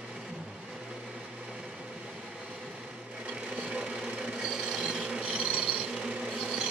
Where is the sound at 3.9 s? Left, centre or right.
Right.